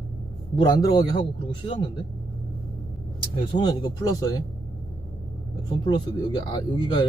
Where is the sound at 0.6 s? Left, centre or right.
Centre.